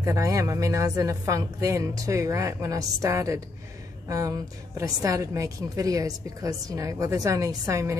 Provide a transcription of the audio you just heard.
That I am. I mean, I was in a funk then too, right, when I started. But I started making videos because, you know, well, there's only so many.